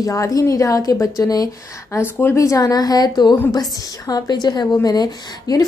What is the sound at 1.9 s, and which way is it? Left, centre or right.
A woman's voice, left.